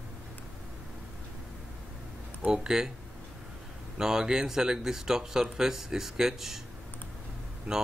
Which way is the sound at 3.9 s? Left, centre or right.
Centre.